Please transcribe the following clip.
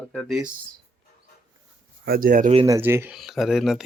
દ્વારકાધીશ. આજે અરવિંદ હજી ઘરે નથી.